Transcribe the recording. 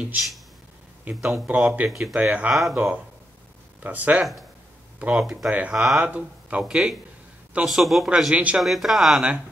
Então, prop aqui está errado, ó. Tá certo? Prop está errado, tá ok? Então, sobrou pra gente a letra A, né?